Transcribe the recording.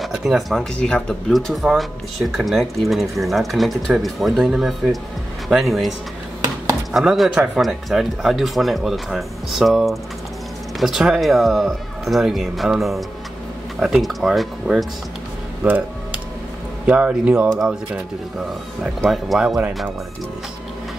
I think as long as you have the Bluetooth on, it should connect even if you're not connected to it before doing the method. But anyways, I'm not gonna try Fortnite because I do Fortnite all the time. So let's try another game. I don't know. I think Ark works, but y'all already knew I was gonna do this, bro. Like, why would I not want to do this?